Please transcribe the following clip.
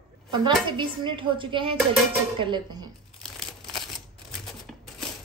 15 से 20 मिनट हो चुके हैं, चलिए चेक कर लेते हैं।